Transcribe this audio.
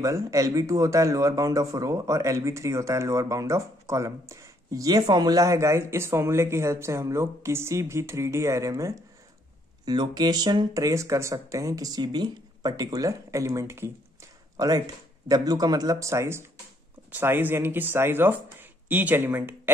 LB2 होता है lower bound of रो और LB3 होता है lower bound of column. ये फॉर्मूला है गाइस, इस फॉर्मूले की हेल्प से हम लोग किसी भी 3D array में लोकेशन ट्रेस कर सकते हैं किसी भी पर्टिकुलर एलिमेंट की। ऑलराइट, W का मतलब साइज, साइज यानी कि size of each element.